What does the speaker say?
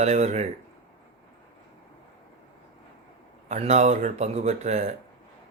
தலைவர்கள் அண்ணா அவர்கள் பங்கு பெற்ற.